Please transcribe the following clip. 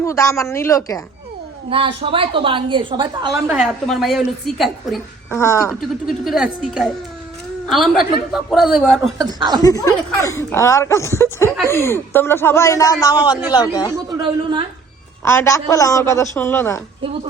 আমার নিল কে? না, সবাই তো ভাঙ্গে, সবাই তো আলাম রাখে, আর তোমার মাইয়া হইলো চিকাই করি। হ্যাঁ। টুকু টুকু টুকু করে চিকায়। আলাম রাখলে তো তা পড়া যাবে আর ওরা তো আলাম আর কথা তোমরা সবাই না নাম আমার নিলাম কে? এই বোতলটা হইলো না। আর ডাক পেলাম, আমার কথা শুনলো না। এই বোতল।